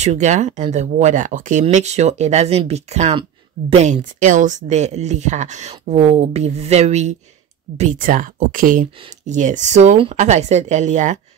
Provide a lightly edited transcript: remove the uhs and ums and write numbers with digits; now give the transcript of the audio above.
Sugar and the water, okay? Make sure it doesn't become burnt, else the liha will be very bitter, okay? Yes, so as I said earlier,